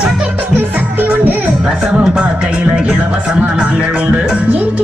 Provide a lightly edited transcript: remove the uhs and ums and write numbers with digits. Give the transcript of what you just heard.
சக்தி உண்டு. பிரசவம் பார்க்கையில இலவசமா நாங்கள் உண்டு.